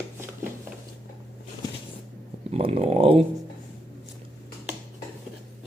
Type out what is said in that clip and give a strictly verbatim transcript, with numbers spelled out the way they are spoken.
Мануал.